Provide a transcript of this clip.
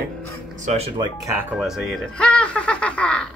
So I should like cackle as I eat it.